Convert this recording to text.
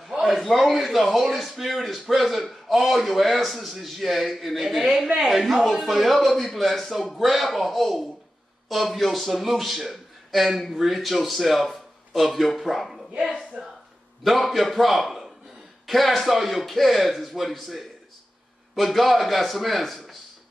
As long as the Holy Spirit is present, all your answers is yea and amen. And amen. And you will forever be blessed. So grab a hold of your solution and rid yourself of your problem. Yes, sir. Dump your problem. Cast all your cares is what he says. But God got some answers.